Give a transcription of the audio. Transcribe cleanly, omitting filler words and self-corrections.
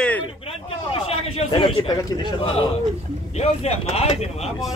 Grande que tu não enxerga Jesus. Pega aqui, deixa lá. Deus é mais, irmão.